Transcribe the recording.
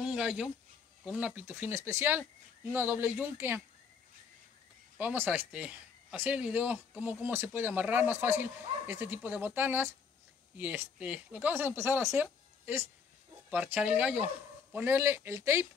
Un gallo con una pitufina especial, una doble yunque. Vamos a hacer el video cómo se puede amarrar más fácil este tipo de botanas. Y lo que vamos a empezar a hacer es parchar el gallo, ponerle el tape.